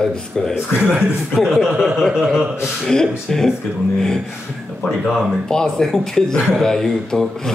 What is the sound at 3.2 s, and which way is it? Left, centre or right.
Speech, centre.